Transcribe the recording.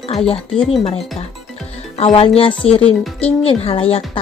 ayah tiri mereka. Awalnya Sirin ingin khalayak.